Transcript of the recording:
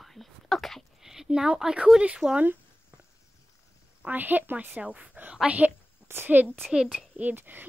Okay, now I call this one I Hit Myself. I hit tid.